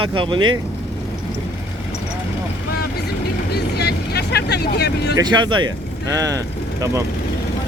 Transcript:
Lakabı ne? Bizim biz Yaşar dayı diyebiliyoruz. Yaşar dayı. Ha, tamam.